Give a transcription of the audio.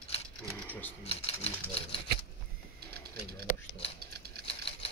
Koji učestvuju u izborima. To je ono što